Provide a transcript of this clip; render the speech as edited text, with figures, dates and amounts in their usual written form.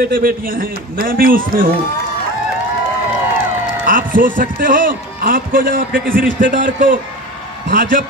बेटे बेटियां हैं, मैं भी उसमें हूं। आप सोच सकते हो, आपको या आपके किसी रिश्तेदार को भाजपा।